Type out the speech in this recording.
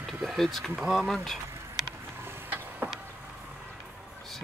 To the heads compartment.